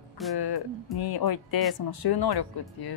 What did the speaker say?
クにおいて、その収納力っていう。